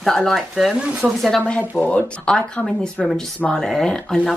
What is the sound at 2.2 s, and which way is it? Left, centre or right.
Speech, centre.